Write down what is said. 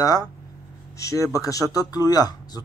שבקשתו תלויה. זאת